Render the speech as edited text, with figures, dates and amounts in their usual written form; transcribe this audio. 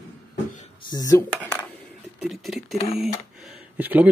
So. Ich glaube,